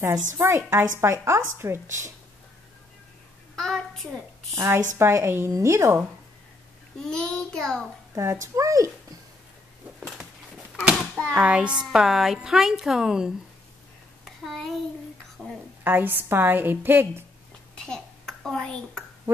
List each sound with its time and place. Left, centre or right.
0.0 s a woman's voice: right
3.5 s a sound: centre
4.6 s a woman's voice: right
7.0 s a child's voice: centre
8.1 s speech: right
9.9 s a sound: centre
11.0 s a sound: centre
11.4 s a woman's voice: centre
14.4 s a child's voice: centre
15.8 s a woman's voice: right
17.8 s a child's voice: centre